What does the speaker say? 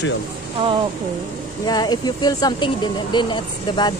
Oh, okay. Yeah, if you feel something, then it's the bad.